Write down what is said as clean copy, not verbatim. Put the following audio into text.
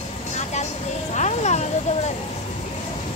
না, চালু।